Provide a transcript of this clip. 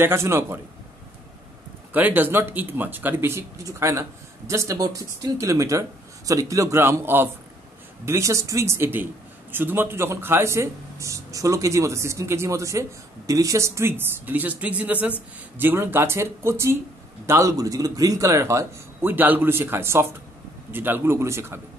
দেখাশোনাও করে। Kari does not eat much, কারি বেশি কিছু খায় না, just about 16 kilometer, sorry, kilogram of delicious twigs a day. শুধুমাত্র যখন খায় সে 16 কেজি মতো, 16 কেজি মতো সে delicious twigs, delicious twigs in the sense যেগুলো গাছের কচি ডালগুলো, যেগুলো গ্রিন কালারের হয়, ওই ডালগুলো সে খায়, সফট যে ডালগুলো, ওগুলো সে খাবে।